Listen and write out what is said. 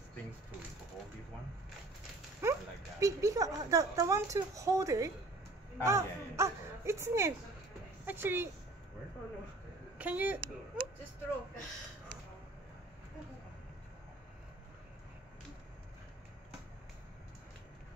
Things to hold this one. Like Bigger, the one to hold it. Ah, yeah. It'sね、actually, Where? Can you? Just throw.